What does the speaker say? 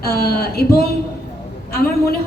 এবং আমার মনে।